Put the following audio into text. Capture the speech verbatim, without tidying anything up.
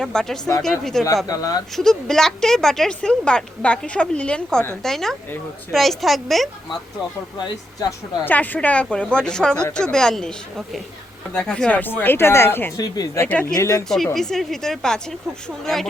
Butter সিল্কের ভিতর পাবেন। শুধু ব্ল্যাকটাই বাটার সিল্ক, বাকি সব লিলেন কটন, তাই না? এই হচ্ছে। প্রাইস থাকবে মাত্র অফার প্রাইস চারশো টাকা। চারশো টাকা করে, বডি সর্বোচ্চ বিয়াল্লিশ। ওকে, দেখাচ্ছি আপু। এটা দেখেন, থ্রি পিস। এটা কিন্তু থ্রি পিসের ভিতরে পাচ্ছেন, খুব সুন্দর।